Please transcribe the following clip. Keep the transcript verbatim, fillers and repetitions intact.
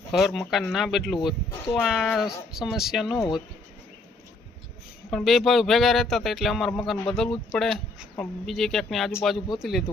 ઘર મકાન ના બદલું હોત તો આ સમસ્યા ન હોત. પણ બે ભાઈ ભેગા રહેતા હતા એટલે અમારું મકાન બદલવું જ પડે. પણ બીજે ક્યાંકની આજુબાજુ ગોતી લીધું.